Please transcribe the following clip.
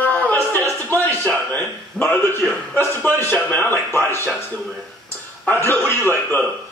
That's the body shot, man. All right, look here. That's the body shot, man. I like body shots, though, man. What do you like better?